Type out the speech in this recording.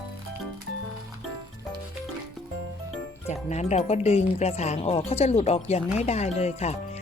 จากนั้นเราก็ดึงกระถางออกเขาจะหลุดออกอย่างง่ายดายเลยค่ะ